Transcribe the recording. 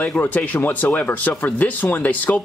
Leg rotation whatsoever. So for this one, they sculpted